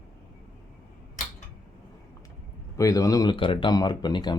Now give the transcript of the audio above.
இப்போ இதை வந்து உங்களுக்கு கரெக்டாக மார்க் பண்ணி.